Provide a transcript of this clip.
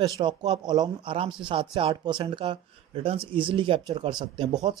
Stock को आप आराम से 7 से 8% का returns easily capture कर सकते हैं। बहुत।